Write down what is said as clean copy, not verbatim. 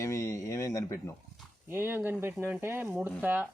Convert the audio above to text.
ఏమేం కనిపెట్టినావు? ఏమేం కనిపెట్టినా అంటే ముడత.